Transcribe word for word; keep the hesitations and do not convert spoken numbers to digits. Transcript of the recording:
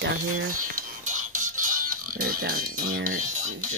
Down here, or down here.